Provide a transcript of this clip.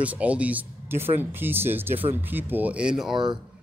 There's all these different pieces, different people in our